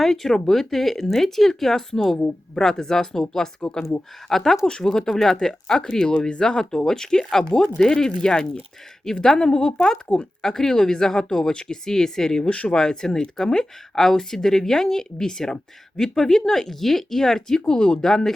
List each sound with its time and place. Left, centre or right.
0.0 s speech: centre
4.6 s speech: centre
12.5 s speech: left; by 17.7 s centre
17.7 s speech: left
18.0 s speech: centre